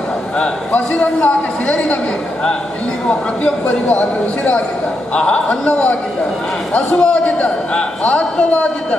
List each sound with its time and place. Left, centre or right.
0.4 s a man's voice: left
3.1 s a man's voice: centre
5.1 s a man's voice: left
7.0 s a man's voice: left